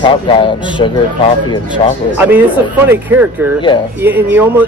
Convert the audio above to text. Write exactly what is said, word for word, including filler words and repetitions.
Top guy on sugar, coffee, and chocolate. I mean, it's a funny character. Yeah. And you almost.